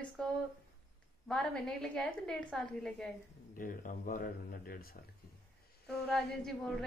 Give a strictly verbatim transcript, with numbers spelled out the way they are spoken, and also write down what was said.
इसको बारह महीने के लेके आए थे, डेढ़ साल की लेके आए? डेढ़ बारह महीना डेढ़ साल की। तो राजेश जी बोल रहे।